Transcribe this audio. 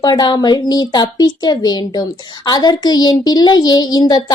ஏற்படாமல் நீ தப்பிக்க வேண்டும். அதற்கு என் பிள்ளையே, இந்த